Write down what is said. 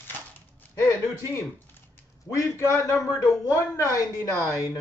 Hey, a new team. We've got number to 199.